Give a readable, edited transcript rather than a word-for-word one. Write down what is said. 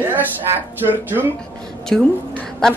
Yes, ajur jum. Jum.